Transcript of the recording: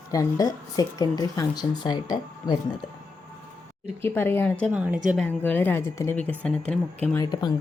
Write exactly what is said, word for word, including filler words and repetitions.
രണ്ട് സെക്കൻഡറി ഫങ്ഷൻസായിട്ട് വരുന്നത്. ചുരുക്കി പറയുകയാണെന്ന് വെച്ചാൽ, വാണിജ്യ ബാങ്കുകൾ രാജ്യത്തിന്റെ വികസനത്തിന് മുഖ്യമായിട്ട് പങ്ക്.